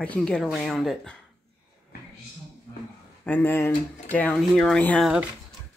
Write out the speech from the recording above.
I can get around it. And then down here I have